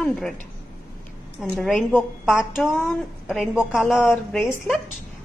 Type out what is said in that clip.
100. And the rainbow pattern, rainbow color bracelet.